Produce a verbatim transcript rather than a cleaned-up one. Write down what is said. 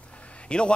You know what?